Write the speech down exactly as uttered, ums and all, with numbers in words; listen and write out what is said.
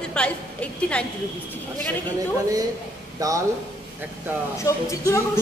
Price eighty ninety rupees. সেখানে কিন্তু এখানে ডাল, একটা সবজি, দু রকম।